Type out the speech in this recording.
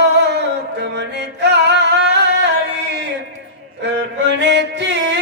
कवने काळी कल्पनेची.